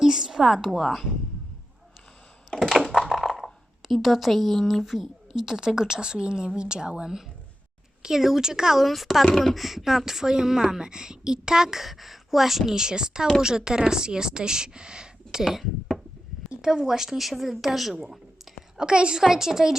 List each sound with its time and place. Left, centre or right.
0.0 s a woman's voice: centre
2.6 s computer keyboard: centre
3.1 s a sound: centre
5.4 s a woman's voice: centre
8.0 s speech: centre
8.8 s a woman's voice: centre
12.7 s a woman's voice: centre
16.6 s a woman's voice: centre
18.8 s a woman's voice: right
19.2 s speech: centre